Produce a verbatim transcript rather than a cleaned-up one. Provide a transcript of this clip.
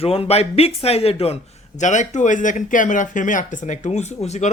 Drone by big সাইজের drone. যারা একটু ওই যে দেখেন ক্যামেরা ফ্রেমে আটতেছেন, একটু উঁচু উঁচু করো।